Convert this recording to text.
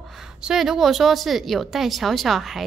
所以如果说是有带小小孩。